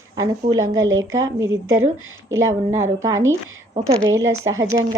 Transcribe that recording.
అనుకూలంగా లేక మీరిద్దరూ ఇలా ఉన్నారు. కానీ ఒకవేళ సహజంగా.